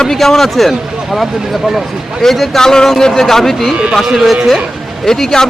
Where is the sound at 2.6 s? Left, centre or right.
Centre.